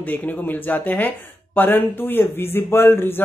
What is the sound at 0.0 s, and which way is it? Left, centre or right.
Speech, left.